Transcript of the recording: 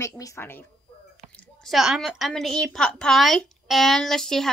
Make me funny. So I'm gonna eat pot pie and let's see how.